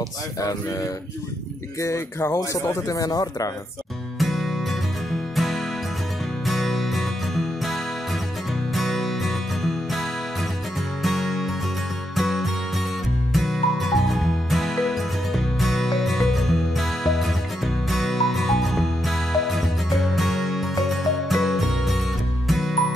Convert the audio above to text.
En ik ga Halmstad altijd in mijn hart dragen.